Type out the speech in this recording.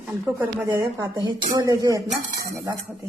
आणि कुकरमध्ये आता हे छोले जे आहेत ना, थांबा दाखवते.